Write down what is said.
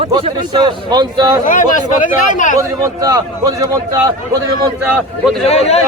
3250, 3250, 3250, 3250, 3250, 3250।